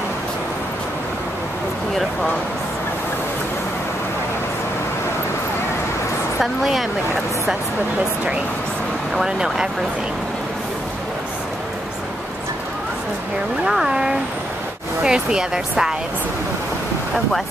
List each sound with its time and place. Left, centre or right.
6.4 s a woman's voice: centre
9.1 s speech: centre
13.7 s speech: centre